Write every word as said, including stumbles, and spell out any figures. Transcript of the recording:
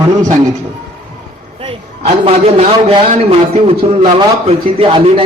म्हणून सांगितलं. आज माझं नाव घ्या आणि माती उचलून लावा, प्रचिती आली नाही.